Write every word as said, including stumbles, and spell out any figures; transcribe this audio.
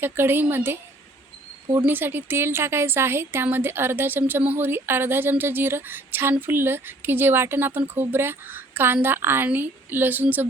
एका कढईमध्ये फोडणीसाठी तेल टाकायचं आहे. त्यामध्ये अर्धा चमचा मोहरी, अर्धा चमचा जिरं छान फुललं की जे वाटण आपण खोबऱ्या, कांदा आणि लसूणचं.